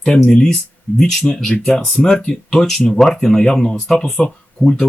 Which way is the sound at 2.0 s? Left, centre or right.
Centre.